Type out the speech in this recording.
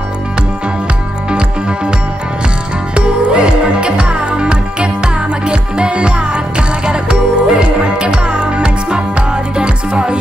Ooh, ma che ba, ma che ba, ma che bella. Can I get a ooh, ma che ba, makes my body dance for you.